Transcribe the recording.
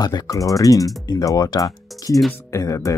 The chlorine in the water kills the